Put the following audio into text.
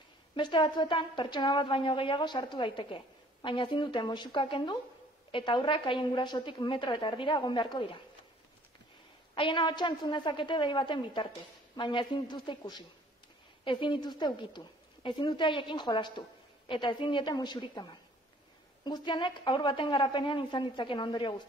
Beste batzuetan, pertsona bat baino gehiago sartu daiteke, baina ezin dute muxuka kendu eta haurrak haien gurasotik metro eta erdira egon beharko dira. Haien ahotsa entzun dezakete dei baten bitartez, baina ezin dituzte ikusi. Ezin dituzte ukitu, ezin dute haiekin jolastu, eta ezin diete muxurik eman. Guzti honek haur baten garapenean izan ditzakeen ondorio guztiak.